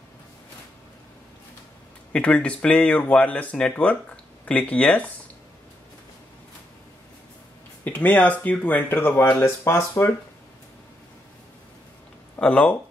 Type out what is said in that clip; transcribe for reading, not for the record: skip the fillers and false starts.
It will display your wireless network. Click yes. It may ask you to enter the wireless password. Allow.